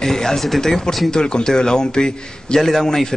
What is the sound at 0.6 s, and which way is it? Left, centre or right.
A man's voice, centre.